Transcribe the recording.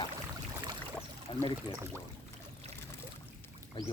มันไม่ได้เกิดประโยชน์